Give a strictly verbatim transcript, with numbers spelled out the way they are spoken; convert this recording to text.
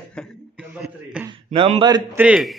Number three. Number three.